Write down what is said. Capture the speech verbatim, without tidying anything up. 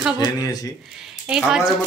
খেয়ে নিয়েছি। এই।